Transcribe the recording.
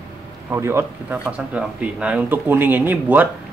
Audio out kita pasang ke ampli. Nah, untuk kuning ini buat